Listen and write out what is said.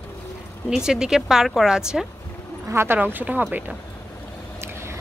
নিচের দিকে পার করা আছে, হাতার অংশটা হবে এটা।